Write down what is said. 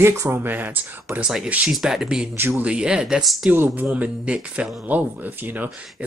Nick romance, but it's like if she's back to being Juliet, that's still the woman Nick fell in love with, you know?